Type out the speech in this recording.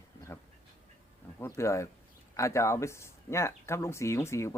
นะครับ เพราะเตืออาจจะเอาไปเนี่ยครับลุงสี